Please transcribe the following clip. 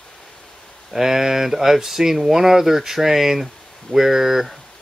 And I've seen one other train where